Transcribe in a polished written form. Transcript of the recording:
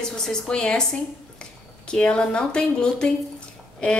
Se vocês conhecem, que ela não tem glúten.